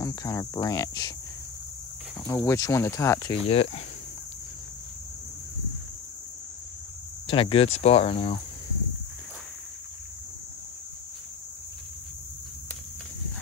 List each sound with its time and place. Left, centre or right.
0.0 s speech: centre
2.2 s speech: centre
7.2 s speech: centre